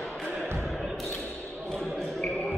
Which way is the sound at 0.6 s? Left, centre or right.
Centre.